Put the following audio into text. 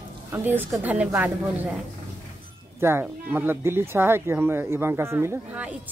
हम भी उसको धन्यवाद बोल रहे हैं। क्या मतलब दिल इच्छा है कि हम इवांका से मिले? हाँ।